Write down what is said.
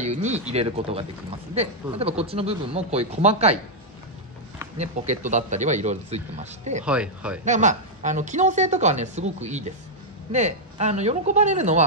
右に入れることができます。で、例えばこっちの部分もこういう細かい、ね、ポケットだったりはいろいろついてまして、だからまあ、機能性とかはね、すごくいいです。で、喜ばれるのは。